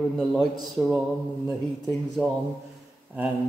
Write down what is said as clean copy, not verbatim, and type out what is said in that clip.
And the lights are on and the heating's on, and